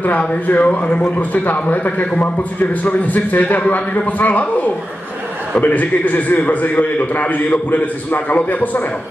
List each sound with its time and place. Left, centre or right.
0.0 s a man's voice: left